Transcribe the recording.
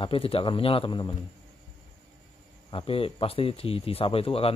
HP tidak akan menyala teman-teman. HP pasti di supply itu akan